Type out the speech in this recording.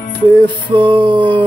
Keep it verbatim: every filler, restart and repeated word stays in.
Before.